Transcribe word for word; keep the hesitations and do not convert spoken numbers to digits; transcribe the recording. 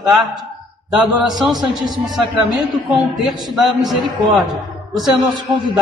Tarde, da adoração ao Santíssimo Sacramento com o Terço da Misericórdia. Você é nosso convidado.